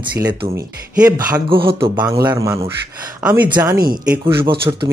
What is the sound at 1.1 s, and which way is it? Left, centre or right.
Speech, centre.